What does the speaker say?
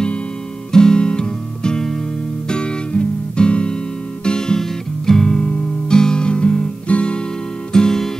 (no speech)